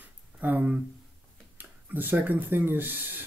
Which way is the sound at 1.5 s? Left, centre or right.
Right.